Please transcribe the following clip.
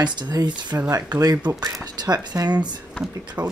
Most of these for like glue book type things. That'd be cool.